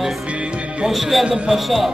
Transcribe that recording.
Hoş geldin paşa.